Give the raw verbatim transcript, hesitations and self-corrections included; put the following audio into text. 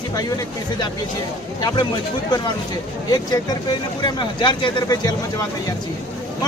ભાઈઓને એક મેસેજ આપીએ છીએ કે આપણે મજબૂત બનવાનું છે. એક ચૈતરભાઈને પૂરે અમે હજાર ચૈતરભાઈ જેલમાં જવા તૈયાર છીએ.